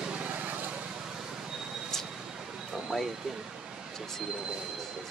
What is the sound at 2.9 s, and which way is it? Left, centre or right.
Speech, centre.